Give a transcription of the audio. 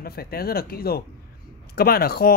Nó phải test rất là kỹ rồi. Các bạn ở kho.